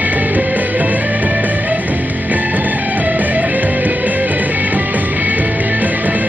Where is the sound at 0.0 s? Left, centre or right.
Right.